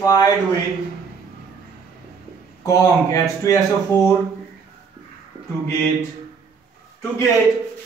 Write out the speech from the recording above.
With conc H2SO4 to get.